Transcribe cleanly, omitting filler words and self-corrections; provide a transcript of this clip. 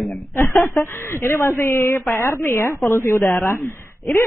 Ini masih PR nih ya, polusi udara. Ini